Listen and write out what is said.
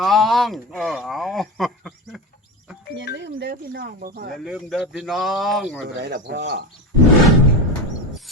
น้อง เออเอา อย่าลืมเด้อพี่น้องบ่พ่อ อย่าลืมเด้อพี่น้อง ตัวไหนล่ะพ่อ